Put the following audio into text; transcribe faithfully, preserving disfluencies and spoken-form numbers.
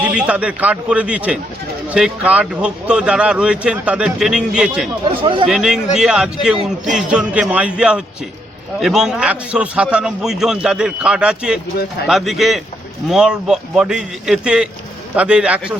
জীবী তাদের কার্ড করে দিয়েছেন। সেই কার্ডভুক্ত যারা রয়েছেন তাদের ট্রেনিং দিয়েছেন। ট্রেনিং দিয়ে আজকে উনত্রিশ জনকে মাছ দেওয়া হচ্ছে এবং একশো সাতানব্বই জন যাদের কার্ড আছে তাদেরকে মল বডি এতে তাদের একশো।